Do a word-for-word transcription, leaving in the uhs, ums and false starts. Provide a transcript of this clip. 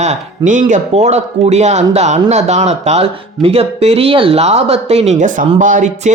நீங்கள் போடக்கூடிய அந்த அன்னதானத்தால் மிகப்பெரிய லாபத்தை நீங்கள் சம்பாதிச்சே.